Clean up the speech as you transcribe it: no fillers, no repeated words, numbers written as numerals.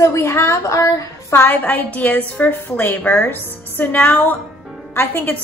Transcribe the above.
So we have our 5 ideas for flavors. So now I think it's